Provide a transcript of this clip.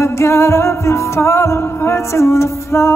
I got up and followed her to the floor.